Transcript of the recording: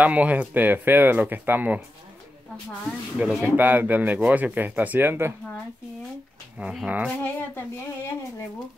Damos fe de lo que estamos, de lo que está, del negocio que se está haciendo. Ajá, así es. Ajá. Y pues ella también, ella se rebusca.